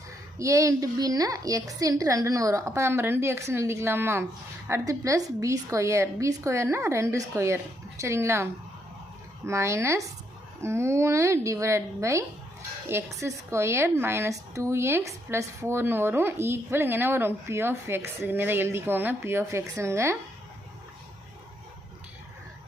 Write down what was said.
A into பின்னா X into ரெண்டுன்னு வரும். அப்போ நம்ம ரெண்டு எக்ஸ்னு எழுதிக்கலாமா? அடுத்து plus B square. B ஸ்கொயர்னால் ரெண்டு ஸ்கொயர், சரிங்களா? Minus மூணு divide by x square minus two x plus ஃபோர்னு வரும். ஈக்குவல் இங்கே என்ன வரும்? P of X. இதை எழுதிக்கோங்க, பி ஆஃப் எக்ஸுங்க.